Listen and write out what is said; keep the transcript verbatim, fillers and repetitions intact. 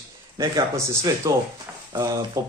Nekako se sve to uh,